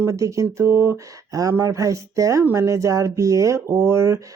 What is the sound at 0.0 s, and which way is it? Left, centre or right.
Speech, right.